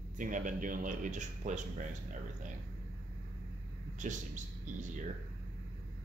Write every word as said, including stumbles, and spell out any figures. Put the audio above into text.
Thing I've been doing lately, just replacing bearings and everything. It just seems easier.